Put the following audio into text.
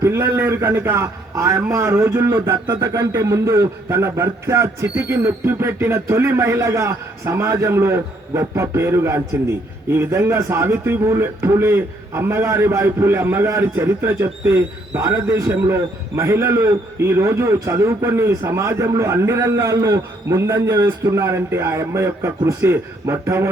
పిల్లలు లేరు కనుక ఆ అమ్మ ఆ రోజుల్లో దత్తత కంటే ముందు తన భర్త చితికి నొప్పి పెట్టిన తొలి మహిళగా సమాజంలో గొప్ప పేరుగాంచింది. ఈ విధంగా సావిత్రి పూలే అమ్మగారి బాయి పూలే అమ్మగారి చరిత్ర చెప్తే భారతదేశంలో మహిళలు ఈ రోజు చదువుకొని సమాజంలో అన్ని రంగాల్లో ముందంజ వేస్తున్నారంటే ఆ అమ్మ యొక్క కృషి. మొట్టమొదటి.